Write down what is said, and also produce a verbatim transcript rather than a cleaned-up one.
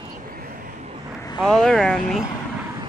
All around me.